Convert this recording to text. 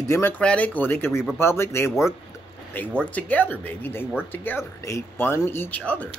Democratic or they could be Republican. They work together, baby. They work together. They fund each other.